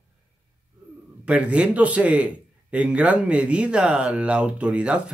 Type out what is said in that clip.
Perdiéndose en gran medida la autoridad.